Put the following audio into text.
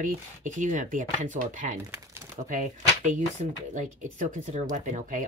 It could even be a pencil or pen, okay? They use some, like, it's still considered a weapon, okay?